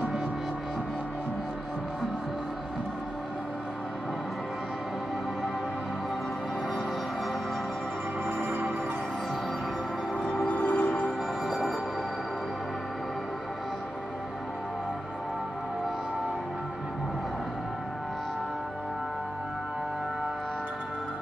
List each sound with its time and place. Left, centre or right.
8.3 s music: right
10.5 s music: left